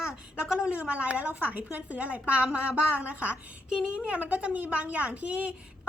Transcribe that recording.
าง แล้วก็เราลืมอะไรแล้วเราฝากให้เพื่อนซื้ออะไรตามมาบ้างนะคะ ทีนี้เนี่ยมันก็จะมีบางอย่างที่